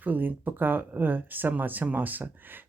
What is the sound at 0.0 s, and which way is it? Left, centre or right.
Speech, right.